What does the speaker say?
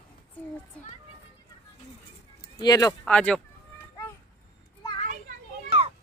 ये लो, आ जाओ।